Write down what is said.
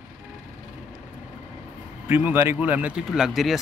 Premio গাড়িগুলো এমনিতে একটু লাক্সারিয়াস।